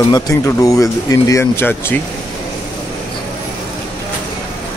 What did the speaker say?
Nothing to do with Indian Chachi.